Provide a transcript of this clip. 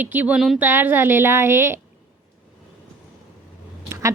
चिक्की बनवून तयार झालेला आहे.